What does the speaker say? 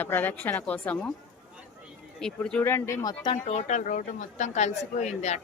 ప్రదక్షిణ కోసము. ఇప్పుడు చూడండి, మొత్తం టోటల్ రోడ్డు మొత్తం కలిసిపోయింది.